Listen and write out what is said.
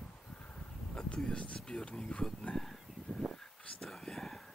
A tu jest zbiornik wodny w stawie.